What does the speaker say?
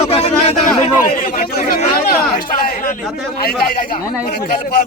ऐका, ऐका, ऐका. प्रकल्प.